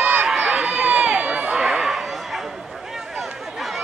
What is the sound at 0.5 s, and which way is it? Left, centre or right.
Crowd, right.